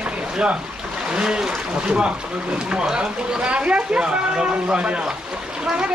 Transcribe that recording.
Ya, ini musibah bagi semua kan? Iya, siap. Ya, ada lurahnya. Semangat.